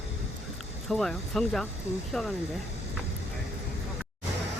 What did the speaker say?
저거요. 정자. 쉬어가는데.